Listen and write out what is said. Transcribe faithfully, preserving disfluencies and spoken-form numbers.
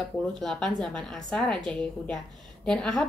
Puluh delapan zaman Asa, Raja Yehuda. Dan Ahab.